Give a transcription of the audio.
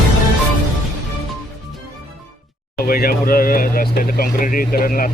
वैजापूर रस्त्याचं काँक्रिटीकरणला.